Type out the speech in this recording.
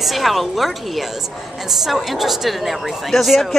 See how alert he is and so interested in everything. Does he have